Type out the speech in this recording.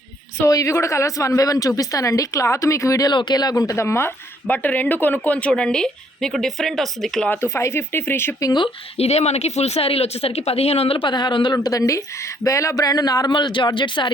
So ఇవి కూడా colours one by one చూపిస్తానండి. క్లాత్ మీకు వీడియోలో ఒకేలాగా ఉంటుందమ్మా, బట్ రెండు కొనుక్కొని చూడండి, మీకు డిఫరెంట్ వస్తుంది cloth. 550 free shipping. ఇదే మనకి ఫుల్ శారీలు వచ్చేసరికి 1500, 1600 ఉంటుందండి. Bela brand normal georgette sari.